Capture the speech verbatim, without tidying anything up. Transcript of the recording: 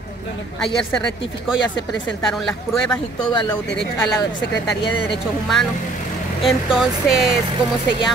Ayer se rectificó, ya se presentaron las pruebas y todo a la, a la Secretaría de Derechos Humanos. Entonces, ¿cómo se llama?